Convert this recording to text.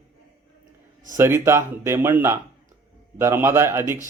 सरिता देमण्णा, धर्मादाय अधीक्षक.